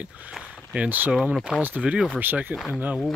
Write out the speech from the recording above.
And so I'm going to pause the video for a second, and we'll